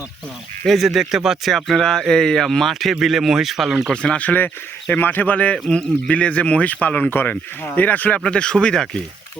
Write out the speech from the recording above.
এই যে দেখতে পাচ্ছি আপনারা এই মাঠে বিলে মহিষ পালন করছেন। আসলে এই মাঠে বিলে যে মহিষ পালন করেন, এর আসলে আপনাদের সুবিধা কি?